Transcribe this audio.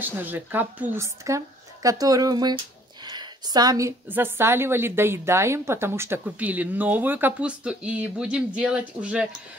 Конечно же, капустка, которую мы сами засаливали, доедаем, потому что купили новую капусту и будем делать уже